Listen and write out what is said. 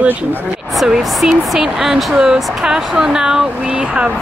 So we've seen St. Angelo's Castle now. We have